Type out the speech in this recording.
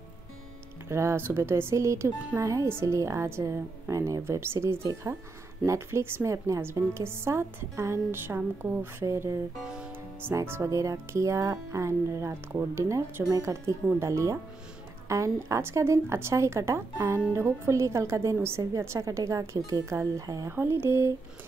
सुबह तो ऐसे ही लेट उठना है, इसीलिए आज मैंने वेब सीरीज़ देखा नेटफ्लिक्स में अपने हस्बैंड के साथ। एंड शाम को फिर स्नैक्स वगैरह किया एंड रात को डिनर जो मैं करती हूँ डलिया। एंड आज का दिन अच्छा ही कटा एंड होपफुली कल का दिन उससे भी अच्छा कटेगा क्योंकि कल है हॉलीडे।